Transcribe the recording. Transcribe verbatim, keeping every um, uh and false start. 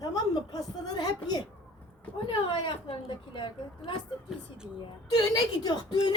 Tamam mı? Pastaları hep ye. O ne o ayaklarındakilerde? Lastik giysiydin ya. Düğüne gidiyor, düğüne.